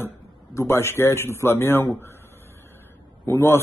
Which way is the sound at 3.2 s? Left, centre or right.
Left.